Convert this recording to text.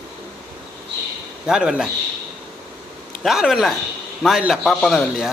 யார் வெள்ளை? யார் வெள்ளை? நான் இல்லை, பாப்பா தான் வெள்ளையா?